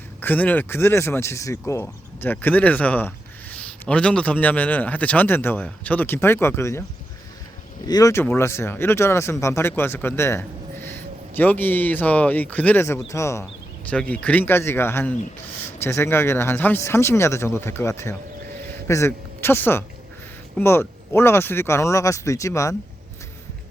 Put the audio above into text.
그늘에서만 칠 수 있고, 자, 그늘에서 어느 정도 덥냐면은 하여튼 저한테는 더워요. 저도 긴팔 입고 왔거든요. 이럴 줄 몰랐어요. 이럴 줄 알았으면 반팔 입고 왔을 건데, 여기서 이 그늘에서부터 저기 그린까지가 한 제 생각에는 한 30야드 정도 될 것 같아요. 그래서 쳤어. 뭐 올라갈 수도 있고 안 올라갈 수도 있지만.